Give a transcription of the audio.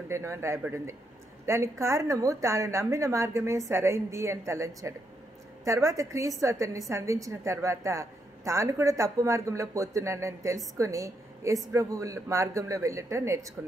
ఉండెను అని రాయబడింది. దానికి కారణము తాను నమ్మిన మార్గమే సరైంది అని తలంచాడు. తర్వాత క్రీస్తు అతన్ని సంధించిన తర్వాత తాను కూడా తప్పు మార్గంలో పోతున్నానని తెలుసుకొని యేసు ప్రభువు మార్గంలో వెళ్ళట నేర్చుకున్నాడు.